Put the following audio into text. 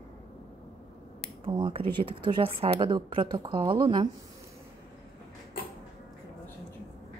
Bom, acredito que tu já saiba do protocolo, né?